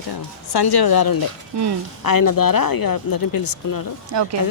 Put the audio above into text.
సంజీవ్ గారు ఉండే, ఆయన ద్వారా ఇక అందరిని పిలుచుకున్నాడు. ఓకే.